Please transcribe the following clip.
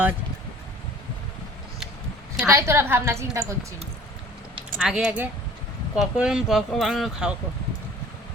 সেটাই তোরা ভাবনা চিন্তা করছিস। আগে আগে কখন পকোড়া বানিয়ে খাওয়াবো।